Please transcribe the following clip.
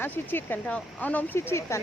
เอาชิดๆ กั๋นเจ้า เอานมชิดๆ กั๋น